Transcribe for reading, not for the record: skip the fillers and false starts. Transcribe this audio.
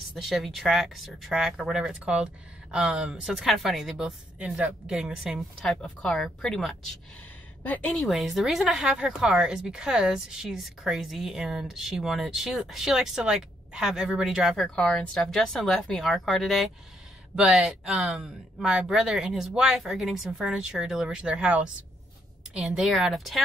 The Chevy Trax or Track or whatever it's called. So it's kind of funny. They both ended up getting the same type of car pretty much. But anyways, the reason I have her car is because she's crazy and she likes to like have everybody drive her car and stuff. Justin left me our car today, but my brother and his wife are getting some furniture delivered to their house and they are out of town.